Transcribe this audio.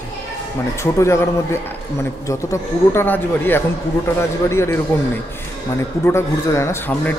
মানে ছোট জায়গার মধ্যে, মানে যতটা পুরোটা রাজবাড়ি, এখন পুরোটা রাজবাড়ি আর এরকম নেই, মানে পুরোটা ঘুরতে দেয় না, সামনের।